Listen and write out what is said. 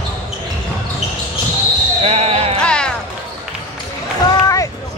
Yeah. Sorry.